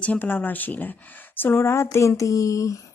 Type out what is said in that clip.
ချင်းဘယ်လောက်လောက်ရှိလဲ။ဆိုလိုတာကသင်ဒီ